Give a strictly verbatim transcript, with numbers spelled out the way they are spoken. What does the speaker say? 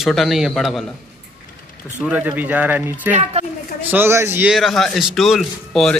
छोटा नहीं है, बड़ा वाला। तो सूरज अभी जा रहा है नीचे। सो गाइस ये रहा स्टूल और।